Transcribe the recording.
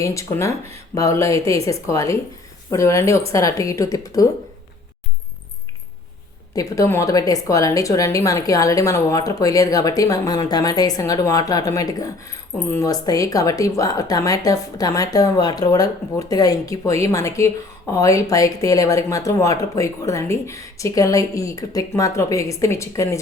వేయించుకున్న బౌల్లో అయితే వేసేసుకోవాలి. ఇప్పుడు చూడండి, ఒకసారి అటు ఇటు తిప్పుతూ తిప్పుతూ మూత పెట్టేసుకోవాలండి. చూడండి, మనకి ఆల్రెడీ మనం వాటర్ పోయలేదు కాబట్టి మనం టమాటా వేసాం కాబట్టి వాటర్ ఆటోమేటిక్గా వస్తాయి. కాబట్టి టమాటా వాటర్ కూడా పూర్తిగా ఇంకిపోయి మనకి ఆయిల్ పైకి తేలే వరకు మాత్రం వాటర్ పోయకూడదండి. చికెన్లో ఈ ట్రిక్ మాత్రం ఉపయోగిస్తే మీ చికెన్.